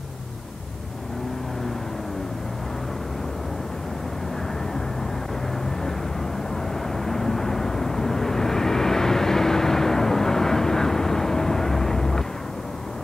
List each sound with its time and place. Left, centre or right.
7.1 s vehicle: centre